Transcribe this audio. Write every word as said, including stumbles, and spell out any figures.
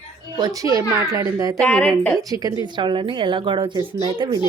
వచ్చి ఏం మాట్లాడిందో అయితే వినండి. చికెన్ తీసుకురావాలని ఎలా గొడవ చేసిందో అయితే వినండి.